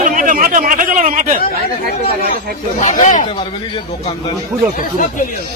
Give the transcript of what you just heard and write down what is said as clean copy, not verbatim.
মাঠে মাঠে মাঠে চলো না, মাঠে। মাঠে দিতে পারবেনি যে দোকানদারি।